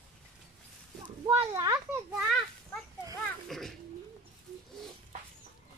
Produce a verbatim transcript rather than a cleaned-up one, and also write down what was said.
বল আছে যা।